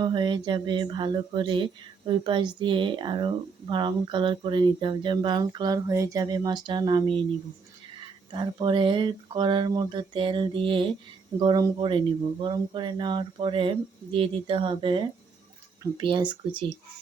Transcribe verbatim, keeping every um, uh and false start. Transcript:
হয়ে যাবে ভালো করে ওই পাশ দিয়ে আরও ব্রাউন কালার করে নিতে হবে। যখন ব্রাউন কালার হয়ে যাবে মাছটা নামিয়ে নিব। তারপরে কড়ার মধ্যে তেল দিয়ে গরম করে নিব। গরম করে নেওয়ার পরে দিয়ে দিতে হবে পেঁয়াজ কুচি।